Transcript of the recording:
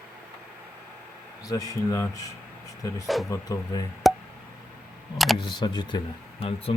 Zasilacz 400 W. No i w zasadzie tyle. Ale co